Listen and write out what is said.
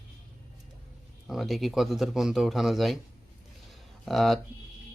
আমরা দেখি কত দূর পর্যন্ত উঠানো যায়। আর।